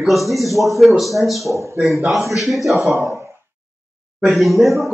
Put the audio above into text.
Because this is what Pharaoh stands for. Denn dafür steht ja Pharao. But he never